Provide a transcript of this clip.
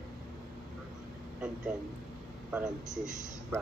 And then parenthesis.